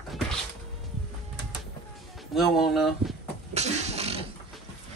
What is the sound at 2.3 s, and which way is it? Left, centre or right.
Speech, centre.